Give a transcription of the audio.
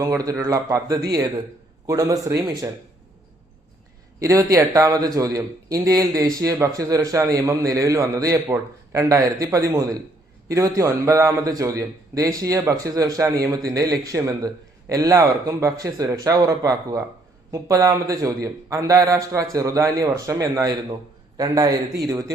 കൊടുത്തിട്ടുള്ള പദ്ധതി ഏത്? കുടുംബശ്രീ മിഷൻ. 28-ാമത്തെ ചോദ്യം, ഇന്ത്യയിൽ ദേശീയ ഭക്ഷ്യസുരക്ഷാ നിയമം നിലവിൽ വന്നത് എപ്പോൾ? 2013-ൽ. 29-ാമത്തെ ചോദ്യം, ദേശീയ ഭക്ഷ്യസുരക്ഷാ നിയമത്തിന്റെ ലക്ഷ്യമെന്ത്? എല്ലാവർക്കും ഭക്ഷ്യസുരക്ഷ ഉറപ്പാക്കുക. 30-ാമത്തെ ചോദ്യം, അന്താരാഷ്ട്ര ചെറുധാന്യ വർഷം എന്നായിരുന്നു? 2020.